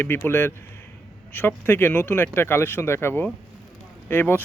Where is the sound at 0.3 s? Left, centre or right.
Left.